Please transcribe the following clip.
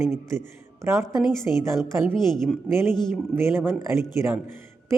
அணிவித்து பிரார்த்தனை செய்தால் கல்வியையும் வேலையையும் வேலவன் அளிக்கிறான்.